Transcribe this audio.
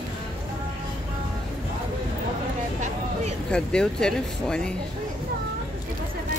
Cadê o telefone?